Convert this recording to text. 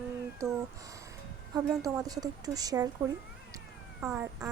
তো ভাবলাম তোমাদের সাথে একটু শেয়ার করি। আর।